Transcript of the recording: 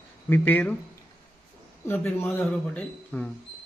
మీ పేరు? నా పేరు మాధవరావు పటేల్.